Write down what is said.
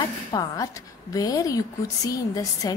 That part where you could see in the center.